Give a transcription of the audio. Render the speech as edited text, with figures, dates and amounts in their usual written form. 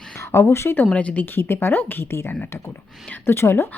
অবশ্যই তোমরা যদি ঘিতে পারো ঘিতেই রান্নাটা করো। তো চলো।